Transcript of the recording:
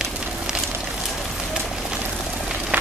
(no speech)